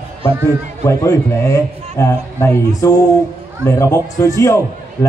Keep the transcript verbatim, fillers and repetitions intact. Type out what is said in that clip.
บันทึกไว้เผยแพร่ในสู่ในระบบโซเชียล